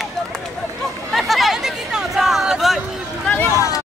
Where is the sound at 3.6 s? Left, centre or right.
Left.